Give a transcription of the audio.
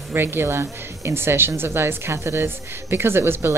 Regular insertions of those catheters because it was believed.